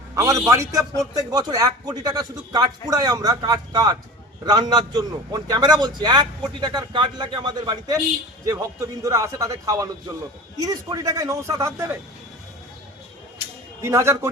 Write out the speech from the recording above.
আমার বাড়িতে প্রত্যেক বছর 1 কোটি টাকা শুধু কাঠ পুড়াই আমরা, কাঠ কাঠ রান্নার জন্য। কোন ক্যামেরা বলছি, 1 কোটি টাকার কাঠ লাগে আমাদের বাড়িতে, যে ভক্তবৃন্দরা আসে তাদের খাওয়ানোর জন্য। 30 কোটি টাকায় নওশাদ হাত দেবে? 3000 কোটি।